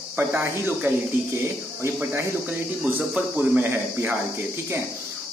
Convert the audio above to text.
पटाही लोकेलिटी के, और ये पटाही लोकेलिटी मुजफ्फरपुर में है, बिहार के, ठीक है।